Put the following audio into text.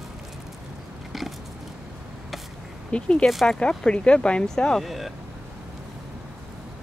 He can get back up pretty good by himself. Yeah.